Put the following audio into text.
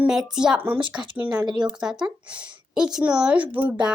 Yapmamış. Kaç gündendir yok zaten. İlknur burada.